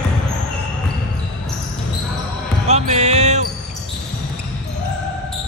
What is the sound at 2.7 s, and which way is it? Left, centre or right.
Basketball bounce, right.